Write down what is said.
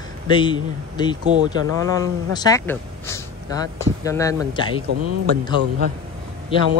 Đi cua cho nó sát được. Đó, cho nên mình chạy cũng bình thường thôi chứ không.